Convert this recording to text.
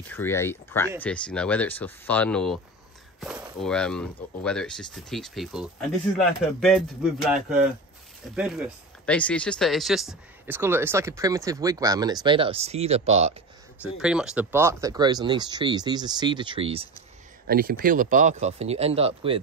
Create, practice, you know, whether it's for fun or whether it's just to teach people. And this is like a bed with like a bed rest. Basically, it's like a primitive wigwam, and it's made out of cedar bark. So pretty much the bark that grows on these trees, these are cedar trees, and you can peel the bark off and you end up with